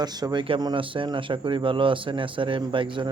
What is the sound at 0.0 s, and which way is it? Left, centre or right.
Speech, centre.